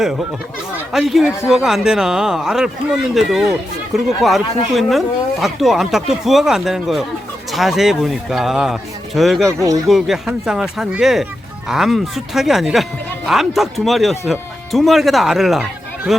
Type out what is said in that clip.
아니 이게 왜 부화가 안 되나? 알을 품었는데도, 그리고 그 알을 품고 있는 닭도 암닭도 부화가 안 되는 거예요. 자세히 보니까 저희가 그 오골계 한 쌍을 산 게 암 수탉이 아니라 암닭 두 마리였어요. 두 마리가 다 알을 낳아.